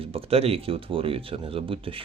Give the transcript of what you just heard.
Бактерій, які утворюються, не забудьте, що.